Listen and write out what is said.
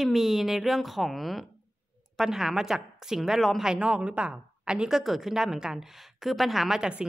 มีในเรื่องของ ปัญหามาจากสิ่งแวดล้อมภายนอกหรือเปล่า อันนี้ก็เกิดขึ้นได้เหมือนกัน คือปัญหามาจากสิ่ง